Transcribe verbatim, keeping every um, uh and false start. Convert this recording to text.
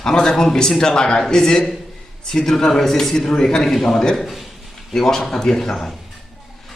আমরা যখন বেসিনটা লাগাই, এই যে ছিদ্রটা রয়েছে, ছিদ্র এখানে কিন্তু আমাদের এই ওয়াশারটা দিয়ে থাকা হয়।